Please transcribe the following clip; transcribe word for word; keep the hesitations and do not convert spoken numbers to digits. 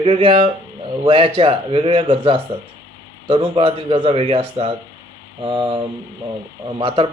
वेगवेगळ्या वयाच्या वेगवेगळ्या गरजा असतात. तरुणपणातील गरजा वेगळ्या असतात, म्हातार.